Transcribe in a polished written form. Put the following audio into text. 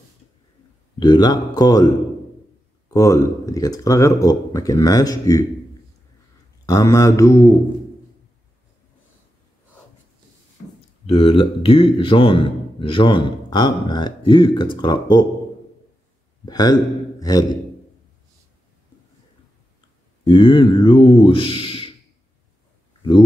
De la colle. Colle هذه كتقرا غير O، ما كاين معاش U. Amadou. Du jaune. Jaune A مع U كتقرا O بحال هادي. Une louche.